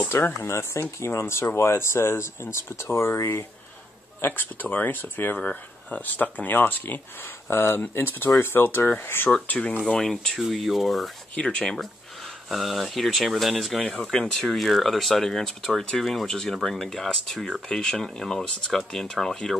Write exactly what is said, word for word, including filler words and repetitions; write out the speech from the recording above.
Filter, and I think even on the Servo-i it says inspiratory, expiratory, so if you're ever uh, stuck in the O S C E, um, inspiratory filter, short tubing going to your heater chamber. Uh, heater chamber then is going to hook into your other side of your inspiratory tubing, which is going to bring the gas to your patient. You'll notice it's got the internal heater.